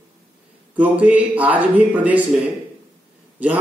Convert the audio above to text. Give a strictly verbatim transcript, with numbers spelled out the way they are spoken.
क्योंकि आज भी प्रदेश में जहां।